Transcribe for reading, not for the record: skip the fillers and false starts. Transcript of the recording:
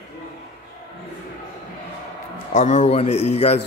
I remember when you guys